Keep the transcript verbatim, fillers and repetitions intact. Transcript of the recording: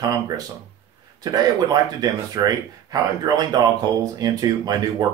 Tom Grissom. Today I would like to demonstrate how I'm drilling dog holes into my new work.